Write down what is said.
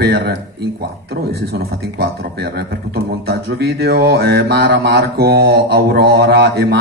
Per in quattro, e si sono fatti in quattro per tutto il montaggio video, Mara, Marco, Aurora e